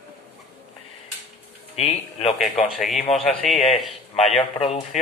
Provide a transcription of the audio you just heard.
Y lo que conseguimos así es mayor producción.